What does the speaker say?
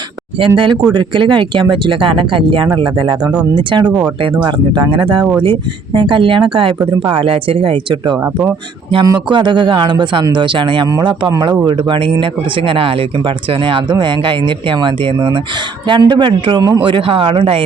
എന്തായാലും കുടിരിക്കൽ കഴിക്കാൻ പറ്റില്ല, കാരണം കല്യാണം ഉള്ളതല്ല. അതുകൊണ്ട് ഒന്നിച്ചങ്ങോട്ട് പോട്ടെ എന്ന് പറഞ്ഞിട്ടോ. അങ്ങനെ ഇതാ ഓല് കല്യാണമൊക്കെ ആയപ്പോഴത്തേനും പാലാച്ചൽ കഴിച്ചിട്ടോ. അപ്പോൾ ഞമ്മക്കും അതൊക്കെ കാണുമ്പോൾ സന്തോഷമാണ്. നമ്മളപ്പോൾ നമ്മളെ വീട് പണീനെ കുറിച്ച് ഇങ്ങനെ ആലോചിക്കും, പഠിച്ചോനെ അതും വേഗം കഴിഞ്ഞിട്ടാൽ മതിയെന്ന്. 2 ബെഡ്റൂമും ഒരു ഹാളും.